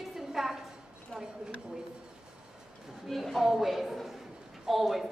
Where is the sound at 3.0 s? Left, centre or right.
Centre.